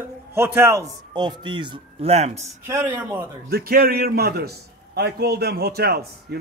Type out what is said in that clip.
Hotels of these lambs. Carrier mothers. The carrier mothers. I call them hotels.